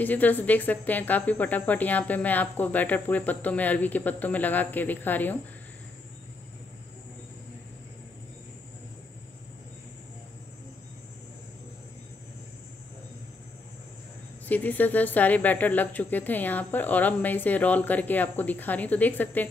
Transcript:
इसी तरह से देख सकते हैं काफ़ी फटाफट यहाँ पे मैं आपको बैटर पूरे पत्तों में, अरबी के पत्तों में लगा के दिखा रही हूँ। सीधी से सारे बैटर लग चुके थे यहाँ पर और अब मैं इसे रोल करके आपको दिखा रही हूँ। तो देख सकते हैं।